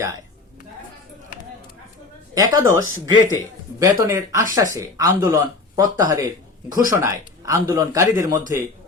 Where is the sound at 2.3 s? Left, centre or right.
Centre.